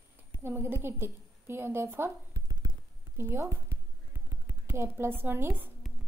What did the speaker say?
നമുക്കിത് കിട്ടി. Therefore P of k plus 1 is